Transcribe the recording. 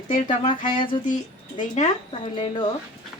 তেলটা মাখাইয়া যদি দেই না তাহলে হলো।